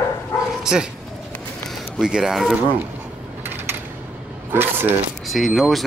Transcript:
Sit. We get out of the room. Good sit. See, nose.